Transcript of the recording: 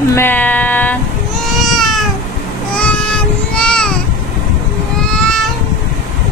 Meh.